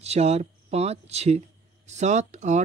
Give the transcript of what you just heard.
4 5 6 7 8।